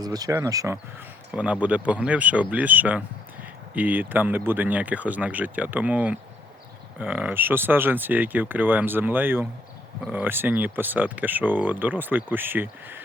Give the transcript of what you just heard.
Звичайно, що вона буде погнивша, облізша, і там не буде ніяких ознак життя. Тому що саджанці, які вкриваємо землею, осінні посадки, що дорослі кущі,